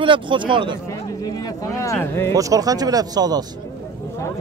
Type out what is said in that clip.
Bo'lyapti qo'chqorni? Qo'chqor qancha bo'lyapti savdosi?